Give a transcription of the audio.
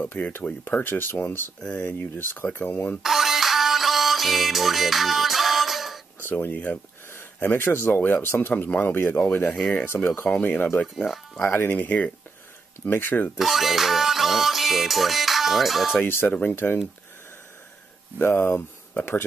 Up here to where you purchased ones, and you just click on one, and there you have music. So when you have, and make sure this is all the way up. Sometimes mine will be like all the way down here, and somebody will call me, and I'll be like, no, I didn't even hear it. Make sure that this is all the way up. All right, so right there. All right, that's how you set a ringtone. A purchase.